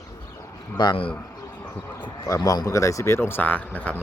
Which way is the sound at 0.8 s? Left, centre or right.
Left.